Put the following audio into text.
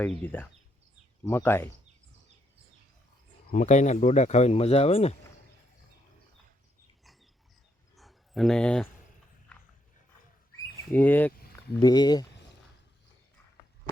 વાવી દીધા. મકાઈના ડોડા ખાવાની મજા આવે ને. અને 1, 2.